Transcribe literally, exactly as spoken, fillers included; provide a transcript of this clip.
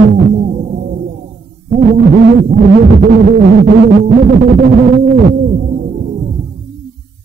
खारजिए पीछे लगे, हज़रत अली का नाम है तो पढ़ते करो।